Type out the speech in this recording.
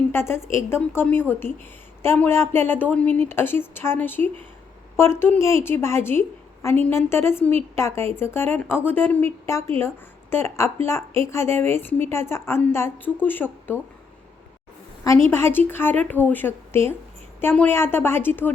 मिनिटातच एकदम कमी होती. त्यामुळे आपल्याला 2 मिनिट अशीच छान अशी परतून घ्यायची भाजी आणि नंतरच मीठ टाकायचं, कारण अगोदर मीठ टाकलं तर आपला एखाद्या वेळेस मिठाचा अंदाज चुकू शकतो आणि भाजी खारट होऊ शकते. त्यामुळे आता भाजी थोडी.